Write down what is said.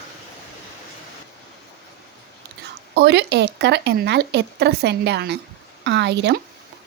ഒരു ഏക്കർ എന്നാൽ എത്ര സെന്റാണ്? 1000.